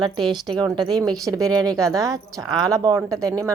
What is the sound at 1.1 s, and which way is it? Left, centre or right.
A woman's voice, right.